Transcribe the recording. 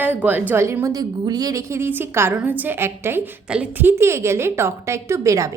জলের মধ্যে গুলিয়ে রেখে দিয়েছি, কারণ হচ্ছে একটাই, তাহলে থিতিয়ে গেলে টকটা একটু বেরাবে।